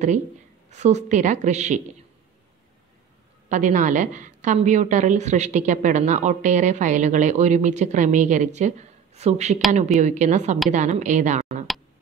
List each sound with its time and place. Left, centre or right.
0.7 s a woman's voice: right
3.4 s a woman's voice: right